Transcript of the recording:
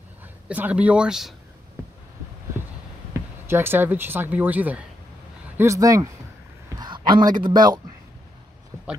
It's not gonna be yours. Jack Savage, it's not gonna be yours either. Here's the thing. I'm gonna get the belt. Like